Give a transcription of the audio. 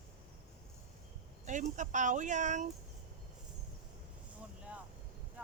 เต็มกระเป๋ายัง นู่นแล้ว